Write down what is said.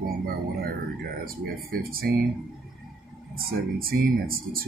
Going by what I heard, guys. We have 15, 17. That's the two.